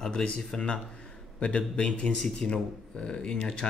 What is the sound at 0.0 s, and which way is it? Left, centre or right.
Speech, centre.